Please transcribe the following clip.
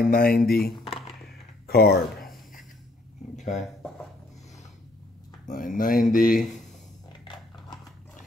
990 carb. Okay, 990.